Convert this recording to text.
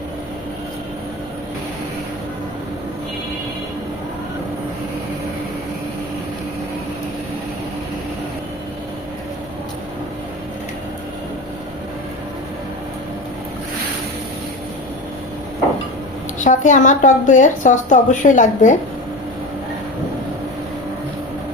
সাথে আমার টক দইয়ের সস তো অবশ্যই লাগবে।